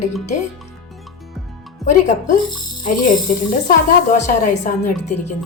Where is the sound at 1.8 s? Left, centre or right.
Left.